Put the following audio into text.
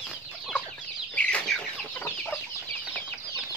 (no speech)